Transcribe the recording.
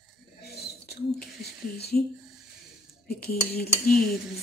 شفتوا كيفاش كيجي؟ فكيجي لذيذ.